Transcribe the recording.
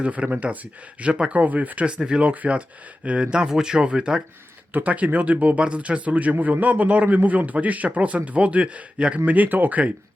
Do fermentacji. Rzepakowy, wczesny wielokwiat, nawłociowy, tak? To takie miody, bo bardzo często ludzie mówią, no bo normy mówią 20% wody, jak mniej to ok.